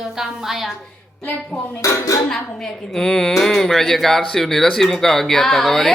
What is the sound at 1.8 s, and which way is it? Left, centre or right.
Dishes, left.